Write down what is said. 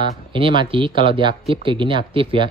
Ini mati, kalau diaktif kayak gini aktif ya.